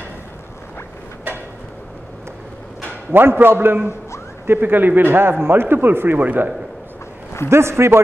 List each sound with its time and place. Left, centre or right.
3.1 s speech: right
7.4 s a man's voice: right